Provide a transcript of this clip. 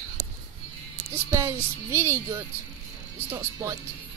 This pen is really good. It's not spoiled.